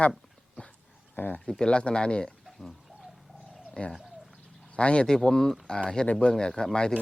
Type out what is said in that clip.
ครับ ที่เป็นลักษณะนี้ เนี่ย สาเหตุที่ผมเฮ็ดให้เบิ่งเนี่ยหมายถึง